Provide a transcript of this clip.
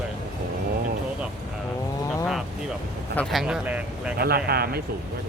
โอ้โห เป็นโช้คแบบคุณภาพที่แบบ ทำแทงด้วย แรงแรง แล้วราคาไม่สูงด้วย